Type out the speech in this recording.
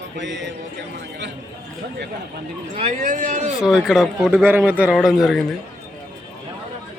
So ఇక్కడ పోటీ బేరం అయితే రావడం జరిగింది.